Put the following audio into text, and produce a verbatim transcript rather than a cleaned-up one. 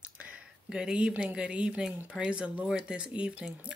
Good evening, good evening. Praise the Lord this evening.